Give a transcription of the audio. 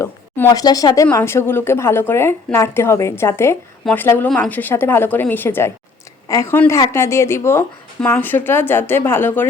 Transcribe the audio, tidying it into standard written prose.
মশলার সাথে মাংসগুলোকে ভালো করে নাড়তে হবে যাতে মশলাগুলো মাংসের সাথে ভালো করে মিশে যায়। এখন ঢাকনা দিয়ে দিব মাংসটা যাতে ভালো করে।